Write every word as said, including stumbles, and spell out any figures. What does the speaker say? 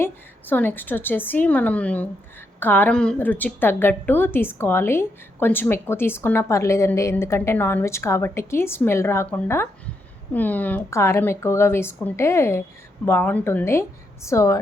So next వచ్చేసి మనం కారం రుచికి తగ్గట్టు తీసుకోవాలి. కొంచెం ఎక్కువ తీసుకున్నా పర్లేదండి, ఎందుకంటే నాన్ వెజ్ కాబట్టి స్మెల్ రాకుండా కారం ఎక్కువగా వేసుకుంటే బాగుంటుంది. సో.